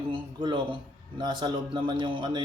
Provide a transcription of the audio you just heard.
Gulong, nasa loob naman yung ano.